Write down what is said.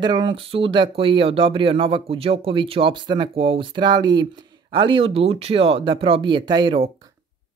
Federalnog suda koji je odobrio Novaku Đokoviću opstanak u Australiji, ali je odlučio da probije taj rok.